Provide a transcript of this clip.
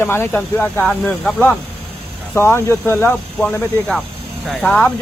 จะมาช่างจันคืออาการหนึ่งครับร่อน สองหยุดเทิร์นแล้วพวงเลยไม่ตีกลับ ใช่ สาม